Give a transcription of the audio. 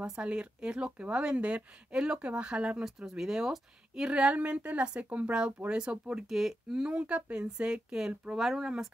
Va a salir, es lo que va a vender, es lo que va a jalar nuestros videos, y realmente las he comprado por eso, porque nunca pensé que el probar una máscara